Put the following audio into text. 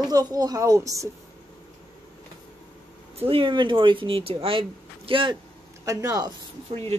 Build a whole house. Fill your inventory if you need to. I've got enough for you to